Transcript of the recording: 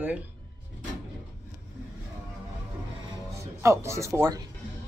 Oh, this is 4.